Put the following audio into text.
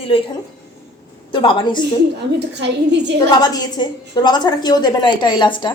দিল এখানে? তোর বাবা নিশ্চয়। আমি তো খাইনি যে। তোর বাবা দিয়েছে, তোর বাবা ছাড়া কেউ দেবে না এটা এলাচটা।